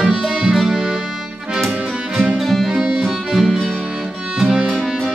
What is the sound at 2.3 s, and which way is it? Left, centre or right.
Music, centre.